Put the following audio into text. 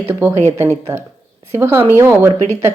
போக எத்தனித்தார். சிவகாமியோ அவர் பிடித்த